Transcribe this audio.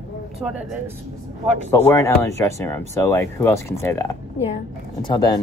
That's what it is. Watch. But we're in Ellen's dressing room, so like, who else can say that? Yeah. Until then.